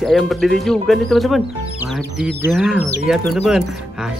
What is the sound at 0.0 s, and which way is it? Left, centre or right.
Speech, centre.